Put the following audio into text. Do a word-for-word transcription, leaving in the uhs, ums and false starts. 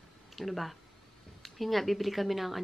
Ano ba? Yun nga, bibili kami ng